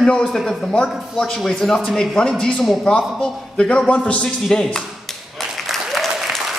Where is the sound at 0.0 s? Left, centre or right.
Centre.